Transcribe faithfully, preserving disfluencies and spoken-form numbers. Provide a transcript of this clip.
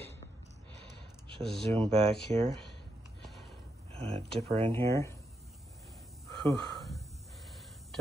Just zoom back here. Uh, dip her in here. Whew.